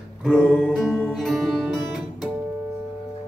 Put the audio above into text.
Grow.